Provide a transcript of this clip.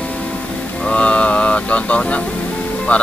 Contohnya.